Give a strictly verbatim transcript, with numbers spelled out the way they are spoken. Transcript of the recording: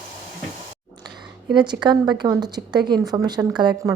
ಇನ್ನು ಚಿಕನ್ ಬಗ್ಗೆ ಒಂದು ಚಿಕ್ಕದಾಗಿ ಇನ್ಫಾರ್ಮೇಷನ್ ಕಲೆಕ್ಟ್.